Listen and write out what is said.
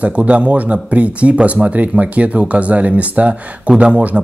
Куда можно прийти, посмотреть макеты, указали места, куда можно.